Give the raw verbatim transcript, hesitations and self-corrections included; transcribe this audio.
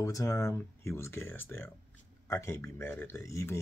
Overtime, he was gassed out. I can't be mad at that. Even